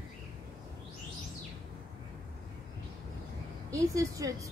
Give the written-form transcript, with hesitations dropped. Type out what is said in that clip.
Insistence.